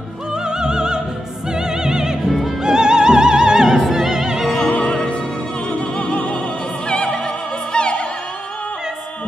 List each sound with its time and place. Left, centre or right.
0.5 s opera: centre
1.5 s music: centre
3.9 s opera: centre
4.4 s music: centre
4.7 s music: left
6.9 s opera: left